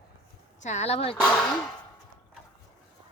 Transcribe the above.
చాలా బాగా వచ్చింది.